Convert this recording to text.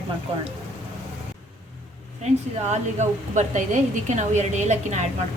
ಮಾಡ್ಕೊಳ್ಳೋಣ. ಫ್ರೆಂಡ್ಸ್, ಇದು ಹಾಲು ಈಗ ಉಕ್ಕು ಬರ್ತಾ ಇದೆ. ಇದಕ್ಕೆ ನಾವು 2 ಏಲಕ್ಕಿನ ಆ್ಯಡ್ ಮಾಡ್ಕೊಳ್ಳೋಣ.